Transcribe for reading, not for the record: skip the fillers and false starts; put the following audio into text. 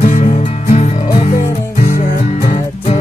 Shut, open and shut the door.